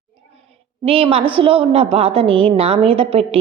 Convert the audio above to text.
నీ మనసులో ఉన్న బాధని నా మీద పెట్టి.